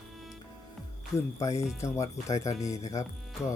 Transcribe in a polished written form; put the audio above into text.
ขึ้นไปจังหวัดอุทัยธานีนะครับ ก็